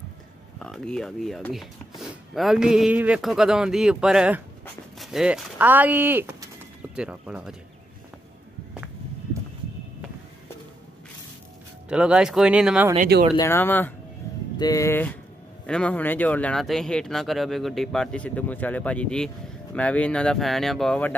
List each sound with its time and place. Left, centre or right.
0.6 s speech: centre
11.9 s speech: centre
12.9 s speech: right
13.4 s speech: centre